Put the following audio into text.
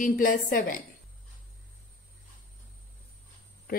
Plus 7.